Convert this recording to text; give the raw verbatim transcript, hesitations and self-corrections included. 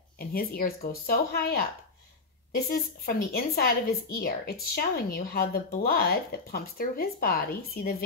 And his ears go so high up. This is from the inside of his ear. It's showing you how the blood that pumps through his body, see the